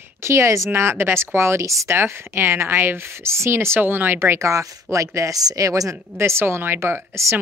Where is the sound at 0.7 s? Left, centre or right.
Right.